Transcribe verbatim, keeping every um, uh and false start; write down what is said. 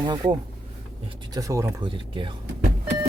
하고 예, 뒷좌석으로 한번 보여드릴게요.